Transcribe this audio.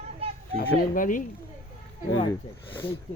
আপনার বাড়ি? এই যে।